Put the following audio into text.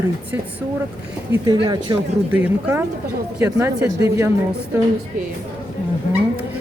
30,40 і теляча грудинка 15,90. Угу.